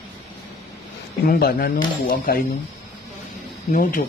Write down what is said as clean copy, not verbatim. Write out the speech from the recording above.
Imong bana no, buang kayo no. No joke.